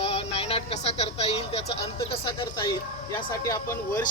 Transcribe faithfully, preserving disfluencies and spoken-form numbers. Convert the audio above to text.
नायनाट कसा करता येईल, त्याचा अंत कसा करता येईल, यासाठी आपण वर्ष.